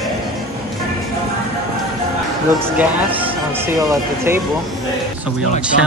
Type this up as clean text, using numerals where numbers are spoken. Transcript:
Looks gas on sale at the table. So we all chill.